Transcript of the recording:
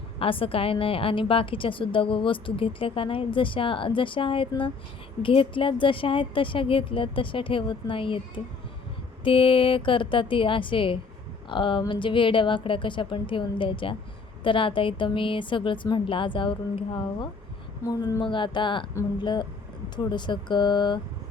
असं काय नाही. आणि बाकीच्यासुद्धा वस्तू घेतल्या का नाही, जशा जशा आहेत ना घेतल्या, जशा आहेत तशा घेतल्या, तशा ठेवत नाही आहेत ते. ते करतात ते असे म्हणजे वेड्या वाकड्या कशा पण ठेवून द्यायच्या. तर आता इथं मी सगळंच म्हटलं आज आवरून घ्यावं म्हणून मग आता म्हटलं थोडंसं.